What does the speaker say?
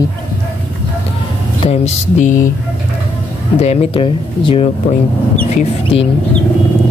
Times the diameter 0.15.